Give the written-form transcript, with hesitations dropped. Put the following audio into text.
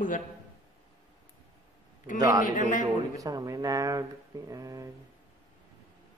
Mượt. Cái máy này nó Dọa đổi đổi sang mấy nào.